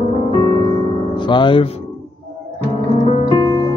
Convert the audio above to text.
5.